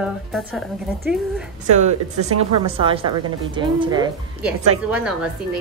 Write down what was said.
So that's what I'm gonna do. So it's the Singapore massage that we're gonna be doing today. Yes, it's like one of our signature.